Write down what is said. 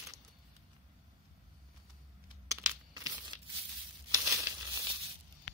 (no speech)